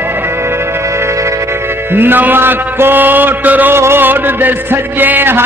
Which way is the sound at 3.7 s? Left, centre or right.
Right.